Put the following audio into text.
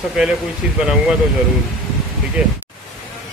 उससे पहले कोई चीज़ बनाऊंगा तो ज़रूर, ठीक है।